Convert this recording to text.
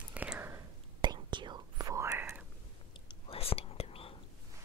Thank you for listening to me.